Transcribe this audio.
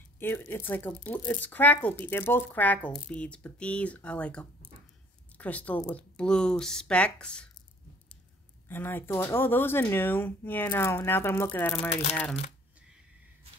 It's like a blue, it's crackle bead. They're both crackle beads, but these are like a crystal with blue specks. And I thought, oh, those are new. You know, now that I'm looking at them, I already had them.